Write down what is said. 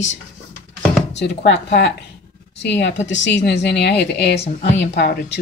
To the crock pot. See, I put the seasonings in there. I had to add some onion powder to